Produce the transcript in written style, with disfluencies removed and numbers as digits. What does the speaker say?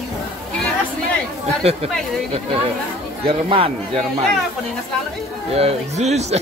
Jerman, Jerman. Ya, süß.